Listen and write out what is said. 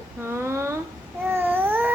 હા.